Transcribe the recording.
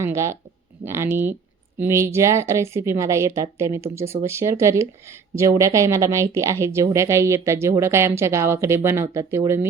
सांगा आणि मी ज्या रेसिपी मला येतात त्या मी तुमच्यासोबत शेअर करील. जेवढ्या काही मला माहिती आहे, जेवढ्या काही येतात, जेवढं काही आमच्या गावाकडे बनवतात तेवढं मी.